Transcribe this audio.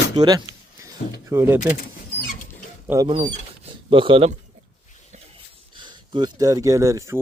Göre şöyle bir bunu bakalım. Göstergeleri.